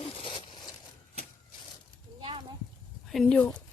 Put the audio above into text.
เห็นหญ้าไหม เห็นอยู่